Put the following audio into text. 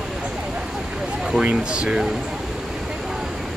Queen Sue.